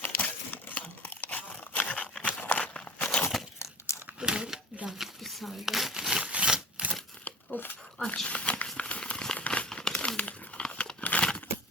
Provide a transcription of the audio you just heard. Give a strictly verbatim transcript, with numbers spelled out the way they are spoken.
Durun, bir dakika, bir saniye. Hop, aç.